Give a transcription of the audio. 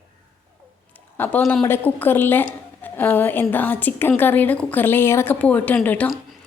അപ്പോൾ നമ്മുടെ കുക്കറിലെ ചിക്കൻ കറിയുടെ കുക്കറിലെ എയറൊക്കെ പോയിട്ടുണ്ട് കേട്ടോ.